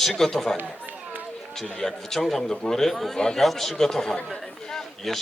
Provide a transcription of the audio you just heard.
Przygotowanie. Czyli jak wyciągam do góry, uwaga, przygotowanie.